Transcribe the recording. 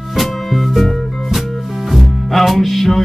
I won't show.